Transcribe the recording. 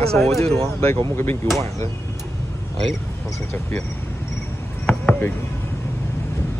Số chứ đúng không? Đây có một cái bình cứu hỏa đây. Đấy, con xe chở tiền. Kính.